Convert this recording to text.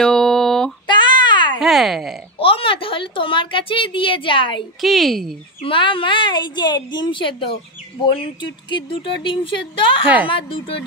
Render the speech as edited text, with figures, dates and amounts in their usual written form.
তাই? হ্যাঁ। ও মা, তাহলে তোমার কাছেই দিয়ে যাই। কি? মা মা, এই যে ডিম সেদ্ধ, বোন চুটকির দুটো ডিম সেদ্ধ, হ্যাঁ। আমার দুটো।